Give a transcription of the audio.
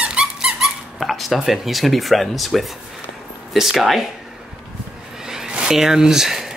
That stuff, and he's gonna be friends with this guy. And